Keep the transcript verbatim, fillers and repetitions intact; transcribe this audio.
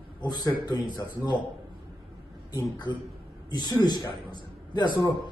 オフセット印刷のインクいっ種類しかありません。ではその。